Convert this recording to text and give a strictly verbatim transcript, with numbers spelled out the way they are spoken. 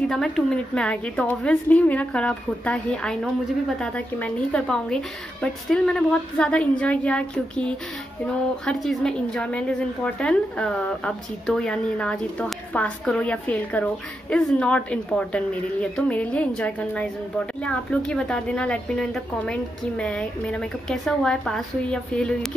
सीधा मैं to minute में आ गई, तो ऑब्वियसली मेरा ख़राब होता ही। I know, मुझे भी पता था कि मैं नहीं कर पाऊँगी, बट स्टिल मैंने बहुत ज़्यादा इंजॉय किया क्योंकि you know हर चीज़ में enjoyment is important. आप जीतो या नहीं ना जीतो, पास करो या फेल करो, is not important मेरे लिए। तो मेरे लिए इंजॉय करना is important. आप लोग ही बता देना, let me know in the comment कि मैं मेरा मेकअप कैसा हुआ है, पास हुई या फेल हुई।